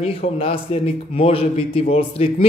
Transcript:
Njihov nasljednik može biti Wall Street.